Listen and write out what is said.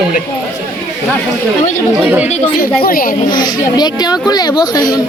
ব্যাগটা আমার কোলে বসে।